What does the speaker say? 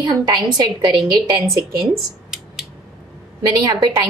हम time set करेंगे 10 seconds. मैंने यहाँ पे टाइम